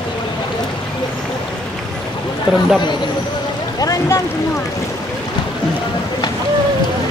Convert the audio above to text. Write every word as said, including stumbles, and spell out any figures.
Terendam. Terendam semua.